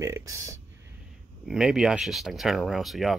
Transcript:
Maybe I should turn around so y'all.